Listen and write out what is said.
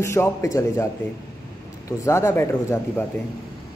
Shop पे चले जाते तो ज़्यादा बेटर हो जाती बातें।